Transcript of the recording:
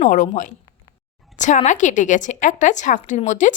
নরম হয়। ছানা কেটে গেছে, একটা ছাঁকনির মধ্যে।